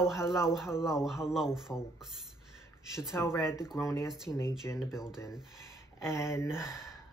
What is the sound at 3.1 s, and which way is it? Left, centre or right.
Speech, centre.